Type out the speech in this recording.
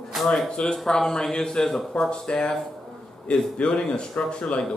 All right, so this problem right here says a park staff is building a structure like the